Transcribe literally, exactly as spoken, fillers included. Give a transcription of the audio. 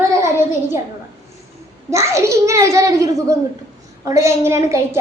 കാര്യമൊന്നും എനിക്ക് അറിഞ്ഞൂടാ. ഞാൻ എനിക്ക് ഇങ്ങനെ കഴിച്ചാൽ എനിക്കൊരു സുഖം കിട്ടും. അവിടെ ഞാൻ ഇങ്ങനെയാണ് കഴിക്കുക.